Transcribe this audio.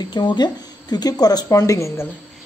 क्यों हो गया? क्योंकि कॉरस्पॉन्डिंग एंगल है।